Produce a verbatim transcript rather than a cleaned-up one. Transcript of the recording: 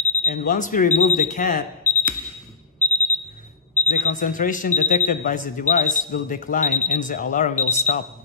And once we remove the cap, the concentration detected by the device will decline and the alarm will stop.